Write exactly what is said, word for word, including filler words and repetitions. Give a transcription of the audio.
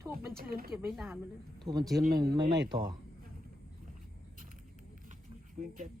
ธูปมันชื้นเก็บไว้นานมันเลย ธูปมันชื้นไม่ไม่ไหม้ต่อ ปืนแก๊ส